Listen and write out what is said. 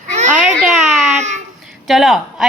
18. ચલો.